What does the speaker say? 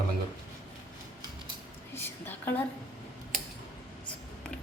വെള്ളം കയറും. എന്താ കളർ, സൂപ്പർ.